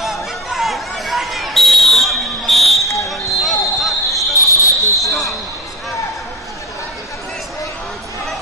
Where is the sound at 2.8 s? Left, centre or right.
Left.